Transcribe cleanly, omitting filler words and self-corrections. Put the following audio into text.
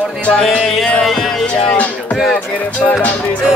Ey, ey, ey, ey.